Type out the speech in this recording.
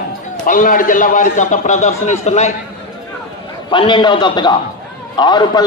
పల్నాడు జిల్లా వారి జత ప్రదర్శనిస్తున్నాయి. 12వ జతగా 6 పళ్ళ.